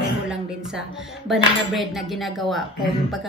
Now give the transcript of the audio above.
Pareho lang din sa banana bread na ginagawa ko. Yung pagka